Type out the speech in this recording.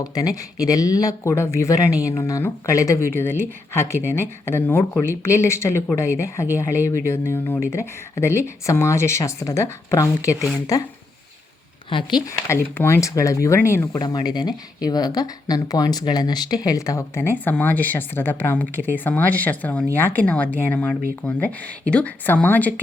ಹೋಗ್ತೇನೆ. ಇದೆಲ್ಲ ಕೂಡ ವಿವರಣೆಯನ್ನು ನಾನು ಕಳೆದ ವಿಡಿಯೋದಲ್ಲಿ ಹಾಕಿದ್ದೇನೆ, ಅದನ್ನು ನೋಡ್ಕೊಳ್ಳಿ. ಪ್ಲೇಲಿಸ್ಟಲ್ಲಿ ಕೂಡ ಇದೆ. ಹಾಗೆ ಹಳೆಯ ವಿಡಿಯೋ ನೀವು ನೋಡಿದರೆ ಅದರಲ್ಲಿ ಸಮಾಜಶಾಸ್ತ್ರದ ಪ್ರಾಮುಖ್ಯತೆ ಅಂತ ಹಾಕಿ ಅಲ್ಲಿ ಪಾಯಿಂಟ್ಸ್ಗಳ ವಿವರಣೆಯನ್ನು ಕೂಡ ಮಾಡಿದ್ದೇನೆ. ಇವಾಗ ನಾನು ಪಾಯಿಂಟ್ಸ್ಗಳನ್ನಷ್ಟೇ ಹೇಳ್ತಾ ಹೋಗ್ತೇನೆ. ಸಮಾಜಶಾಸ್ತ್ರದ ಪ್ರಾಮುಖ್ಯತೆ, ಸಮಾಜಶಾಸ್ತ್ರವನ್ನು ಯಾಕೆ ನಾವು ಅಧ್ಯಯನ ಮಾಡಬೇಕು ಅಂದರೆ ಇದು ಸಮಾಜಕ್ಕೆ.